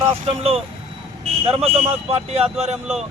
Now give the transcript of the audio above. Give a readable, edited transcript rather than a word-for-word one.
రాష్ట్రంలో ధర్మ సమాజ్ పార్టీ ఆధ్వర్యంలో.